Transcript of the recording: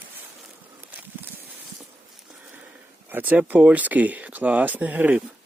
А це польський класний гриб.